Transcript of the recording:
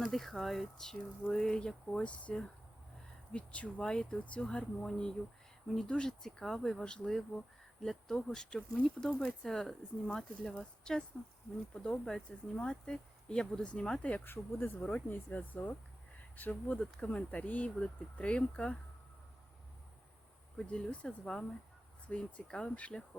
Надихають, чи ви якось відчуваєте цю гармонію. Мені дуже цікаво і важливо для того, щоб мені подобається знімати для вас. Чесно, мені подобається знімати. І я буду знімати, якщо буде зворотній зв'язок, якщо будуть коментарі, буде підтримка. Поділюся з вами своїм цікавим шляхом.